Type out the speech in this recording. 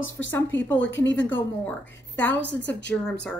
For some people, it can even go more. Thousands of germs are